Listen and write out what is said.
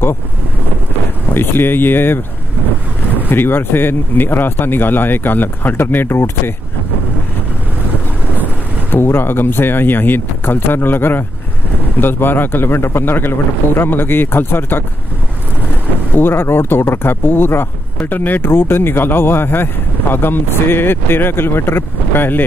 को, इसलिए ये रिवर से रास्ता निकाला है एक अलग अल्टरनेट रूट से। पूरा अगम से यहीं खलसर लग रहा है 10-12 किलोमीटर 15 किलोमीटर पूरा, मतलब कि खलसर तक पूरा रोड तोड़ रखा है, पूरा अल्टरनेट रूट निकाला हुआ है अगम से 13 किलोमीटर पहले।